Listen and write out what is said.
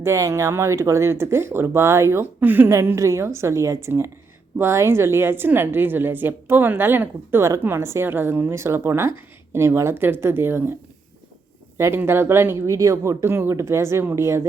எங்கள் அம்மா வீட்டு குலதெய்வத்துக்கு ஒரு பாயும் நன்றியும் சொல்லியாச்சுங்க. பாயும் சொல்லியாச்சு, நன்றியும் சொல்லியாச்சு. எப்போ வந்தாலும் எனக்கு விட்டு வரக்கு மனசே வராதுங்க. உண்மையை சொல்லப்போனால் என்னை வளர்த்தெடுத்த தெய்வங்க. இல்லாட்டி இந்த அளவுக்குலாம் இன்றைக்கி வீடியோ போட்டு உங்கள்கிட்ட பேசவே முடியாது.